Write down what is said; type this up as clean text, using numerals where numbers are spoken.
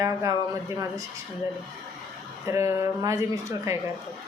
या गावामध्ये माझं शिक्षण झालं. तर माझे मिस्टर काय करतात?